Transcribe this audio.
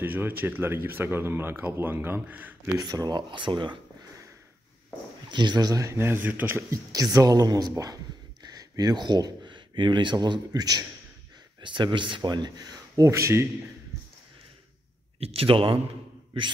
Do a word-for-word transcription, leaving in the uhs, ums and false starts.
Joy chetlari gipsokardon bilan qoplangan, lyustralar osilgan. Ikkinchi etajda ne, aziz yurtdoshlar, ikki zalimiz bor. Biri xoll, biri bilan hisoblasak uch, esa bir спальня. Общий ikki dalan.